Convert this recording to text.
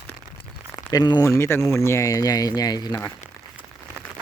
เป็นงูน มีแต่งูนใหญ่ใหญ่ใหญ่พี่น้อง